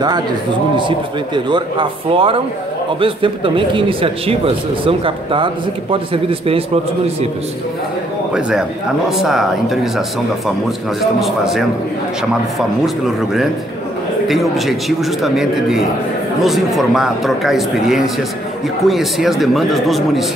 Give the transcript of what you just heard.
Dos municípios do interior afloram, ao mesmo tempo também que iniciativas são captadas e que podem servir de experiência para outros municípios. Pois é, a nossa interiorização da FAMURS que nós estamos fazendo, chamado FAMURS pelo Rio Grande, tem o objetivo justamente de nos informar, trocar experiências e conhecer as demandas dos municípios.